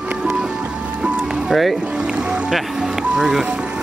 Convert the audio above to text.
Right? Yeah, very good.